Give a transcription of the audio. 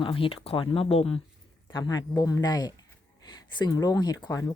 เอาเห็ดขอนมาบ่ม สามารถบ่มได้ ซึ่งโรงเห็ดขอน